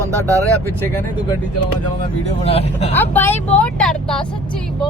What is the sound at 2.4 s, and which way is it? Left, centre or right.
Speech, left.